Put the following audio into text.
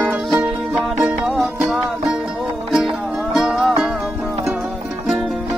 আসিবার কথা।